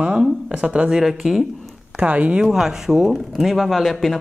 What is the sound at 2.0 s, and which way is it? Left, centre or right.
Speech, right.